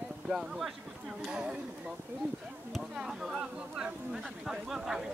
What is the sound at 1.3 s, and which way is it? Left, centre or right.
Speech, centre.